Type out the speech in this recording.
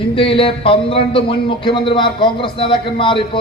ഇന്ത്യയിലെ 12 മുൻ മുഖ്യമന്ത്രിമാർ, കോൺഗ്രസ് നേതാക്കന്മാർ ഇപ്പോൾ.